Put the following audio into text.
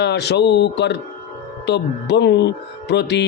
সৌ কর্তব্যং প্রতি।